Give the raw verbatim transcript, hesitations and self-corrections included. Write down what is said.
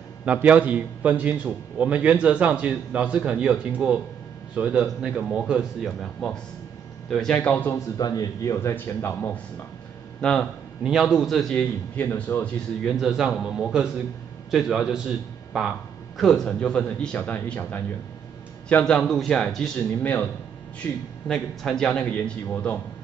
那标题分清楚。我们原则上其实老师可能也有听过所谓的那个磨课师有没有 M O C S？对，现在高中职端也也有在前导 M O C S 嘛。那您要录这些影片的时候，其实原则上我们磨课师最主要就是把课程就分成一小单元一小单元，像这样录下来，即使您没有去那个参加那个研习活动。